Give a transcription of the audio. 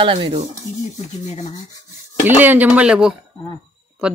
మీరు ఇల్లు ఏం జంబల్లే పో.